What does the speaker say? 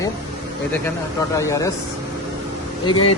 এই দেখেন Toyota Yaris. এই গাড়ি।